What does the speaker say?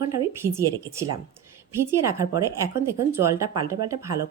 ঘন্টা আমি ভিজিয়ে রেখেছিলাম। ভিজিয়ে রাখার পরে এখন দেখুন জলটা পাল্টে পাল্টে ভালো।